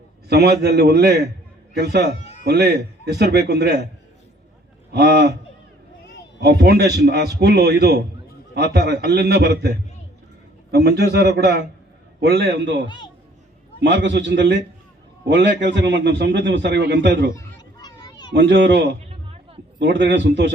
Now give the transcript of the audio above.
ಸಮಾಜದಲ್ಲಿ ಒಳ್ಳೆ ಕೆಲಸ, ಒಳ್ಳೆ ಹೆಸರು ಬೇಕು ಅಂದರೆ ಆ ಆ ಫೌಂಡೇಶನ್, ಆ ಸ್ಕೂಲು ಇದು ಆ ಥರ ಅಲ್ಲಿಂದ ಬರುತ್ತೆ. ನಮ್ಮ ಮಂಜು ಸರ್ ಕೂಡ ಒಳ್ಳೆಯ ಒಂದು ಮಾರ್ಗಸೂಚನದಲ್ಲಿ ಒಳ್ಳೆಯ ಕೆಲಸಗಳು ಮಾಡಿ. ನಮ್ಮ ಸಮೃದ್ಧಿ ಸರ್ ಇವಾಗ ಅಂತ ಇದ್ರು, ಮಂಜು ಅವರು ನೋಡಿದ್ರೆ ಸಂತೋಷ.